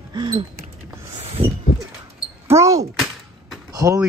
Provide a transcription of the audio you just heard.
Bro! Holy.